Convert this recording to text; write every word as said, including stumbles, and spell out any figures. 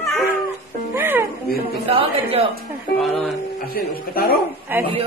Ikaw ka, Jo. Ano? Asin, us katarong. Ay.